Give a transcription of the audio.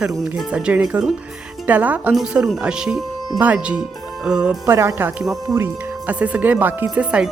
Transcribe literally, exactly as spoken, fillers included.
ठरवून घ्यायचा, जेणेकरून त्याला अनुसरून अशी भाजी, पराठा किंवा पुरी असे सगळे बाकीचे साईड.